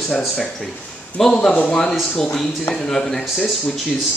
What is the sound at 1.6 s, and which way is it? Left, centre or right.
A man's voice, centre.